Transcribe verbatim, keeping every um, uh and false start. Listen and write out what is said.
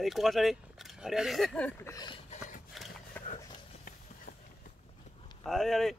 Allez, courage, allez. Allez, allez. Allez, allez.